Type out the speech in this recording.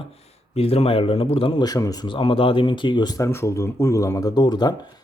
Bildirim ayarlarına buradan ulaşamıyorsunuz. Ama daha deminki göstermiş olduğum uygulamada doğrudan.